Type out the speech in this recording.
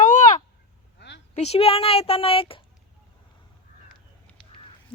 पिशवी आणा येताना एक.